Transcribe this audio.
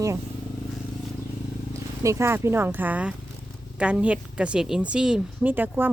นี่ค่ะพี่น้องคะ การเฮ็ดเกษตรอินทรีย์มีแต่ความ